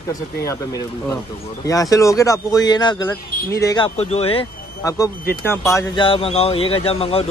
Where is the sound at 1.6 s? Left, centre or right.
Centre.